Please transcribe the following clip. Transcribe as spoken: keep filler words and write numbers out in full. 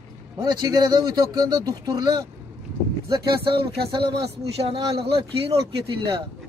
Mana chegaradan o'tayotganda doktorlar biza kasalmi, kasal emasmi, o'shani aniqlab keyin olib ketinglar.